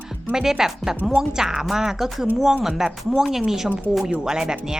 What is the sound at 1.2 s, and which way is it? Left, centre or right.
Speech, centre.